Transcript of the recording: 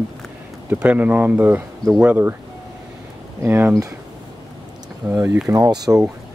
depending on the weather. And you can also